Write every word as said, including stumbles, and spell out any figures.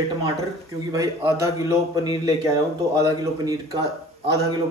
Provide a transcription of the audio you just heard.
टमाटर, क्योंकि भाई आधा किलो पनीर लेके आया हूँ तो आधा किलो पनीर का आधा किलो।